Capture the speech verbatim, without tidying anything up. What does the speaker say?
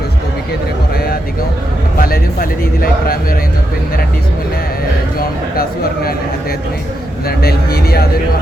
സുരേഷ് ഗോപിക്കെതിരെ കുറേ അധികം പലരും പല രീതിയിൽ അഭിപ്രായം പറയുന്നു. ഇപ്പോൾ ഇന്ന് രണ്ട് ദിവസം മുന്നേ ഏഹ്, ജോൺ ബ്രിട്ടാസ് പറഞ്ഞാൽ അദ്ദേഹത്തിന് എന്താണ് ഡൽഹിയിൽ യാതൊരു.